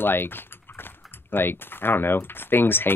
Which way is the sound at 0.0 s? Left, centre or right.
Left.